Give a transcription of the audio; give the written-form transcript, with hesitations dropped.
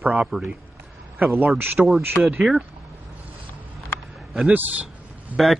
Property. Have a large storage shed here, and this back